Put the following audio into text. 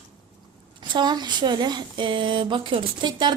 Tamam, şöyle bakıyoruz. Tekrar.